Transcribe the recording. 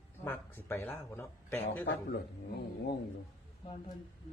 มักสิไปลาวเนาะแปลกคือกัน ปั๊บเลยงงงอยู่ บอนเพิ่น